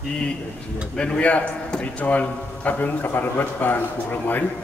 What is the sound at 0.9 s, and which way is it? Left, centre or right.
A man's voice, left.